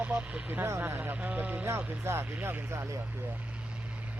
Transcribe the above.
ปั๊บ ขึ้นยาวนะครับ ขึ้นยาวขึ้นซ่า ขึ้นยาวขึ้นซ่าแล้วแต่